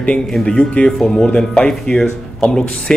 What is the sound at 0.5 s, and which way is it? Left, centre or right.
Speech, left.